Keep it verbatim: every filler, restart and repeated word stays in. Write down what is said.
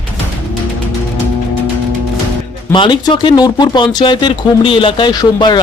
মানিকচকের নূরপুর পঞ্চায়েতের খুমড়ি এলাকায় সোমবার।